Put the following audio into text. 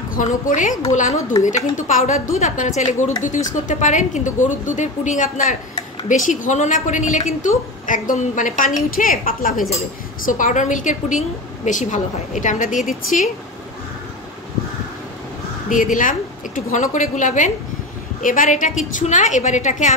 ঘন করে গোলানো দুধ, এটা কিন্তু পাউডার দুধ, আপনারা চাইলে গরুর দুধ ইউজ করতে পারেন, কিন্তু গরুর দুধের পুডিং আপনার বেশি ঘন না করে নিলে কিন্তু একদম মানে পানি উঠে পাতলা হয়ে যাবে। সো পাউডার মিল্কের পুডিং বেশি ভালো হয়। এটা আমরা দিয়ে দিচ্ছি, দিয়ে দিলাম, একটু ঘন করে গুলাবেন। এবার এটা কিচ্ছু না, এবার এটাকে।